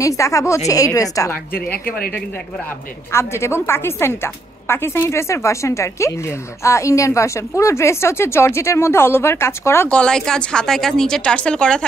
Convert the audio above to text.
Next দেখাবো হচ্ছে এই ড্রেসটা, লাক্সারি একেবারে, এটা কিন্তু একেবারে আপডেট। আপডেট এবং পাকিস্তানি ড্রেসের ভার্সনটা আর কি, ইন্ডিয়ান ভার্সন। পুরো ড্রেসটা হচ্ছে জর্জেটের মধ্যে অল ওভার কাজ করা, গলায় কাজ, হাতায় কাজ, নিচে টার্সেল করা।